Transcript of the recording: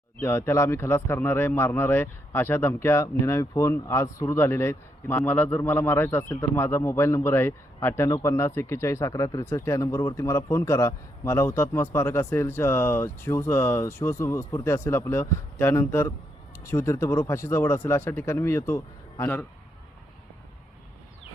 त्याला आम्ही खलास करणार आहे, मारणार आहे, अशा धमक्या निनावी फोन आज सुरू झालेले आहेत. मला जर मला मारायचं असेल तर माझा मोबाईल नंबर आहे 9850411163. या नंबरवरती मला फोन करा. मला हुतात्मा स्मारक असेल, शिवस्फूर्ती असेल आपलं, त्यानंतर शिवतीर्थबरोबर फाशीचा वड असेल, अशा ठिकाणी मी येतो आणि.